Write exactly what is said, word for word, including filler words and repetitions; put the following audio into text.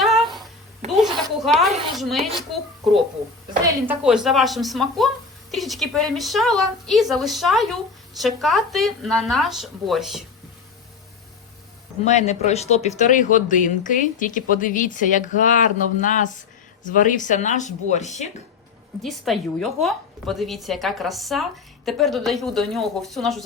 Дуже таку гарну жменьку кропу. Зелень також за вашим смаком трішечки перемішала і залишаю чекати на наш борщ. В мене пройшло півтори годинки, тільки подивіться, як гарно в нас зварився наш борщик. Дістаю його. Подивіться, яка краса. Тепер додаю до нього всю нашу